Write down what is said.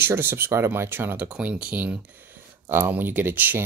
Be sure to subscribe to my channel, The Coin King, when you get a chance.